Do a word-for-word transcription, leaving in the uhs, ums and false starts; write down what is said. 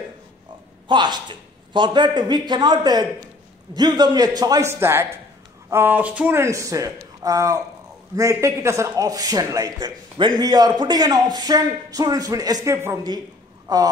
Cost. For that, we cannot uh, give them a choice that uh, students uh, may take it as an option. Like when we are putting an option, students will escape from the uh,